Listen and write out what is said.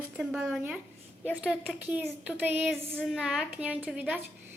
W tym balonie. Jeszcze taki tutaj jest znak, nie wiem, czy widać.